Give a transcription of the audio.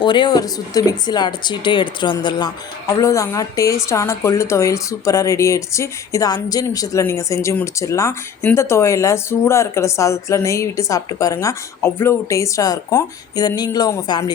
ஒரே ஒரு சுற்று மிக்சியில் அடிச்சிட்டு எடுத்துகிட்டு வந்துடலாம். அவ்வளோதாங்க, டேஸ்ட்டான கொள்ளு துவையல் சூப்பராக ரெடி ஆகிடுச்சு. இதை 5 நிமிஷத்தில் நீங்கள் செஞ்சு முடிச்சிடலாம். இந்த துவையலை சூடாக இருக்கிற சாதத்தில் நெய் விட்டு சாப்பிட்டு பாருங்கள், அவ்வளோ டேஸ்ட்டாக இருக்கும். இதை நீங்களும் உங்கள் ஃபேமிலி.